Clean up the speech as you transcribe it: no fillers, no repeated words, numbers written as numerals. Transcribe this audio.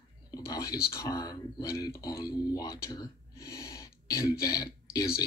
about his car running on water, and that is a